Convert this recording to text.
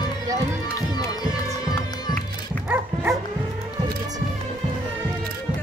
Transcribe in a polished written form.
Il a un an de plus que moi, le petit. Le petit.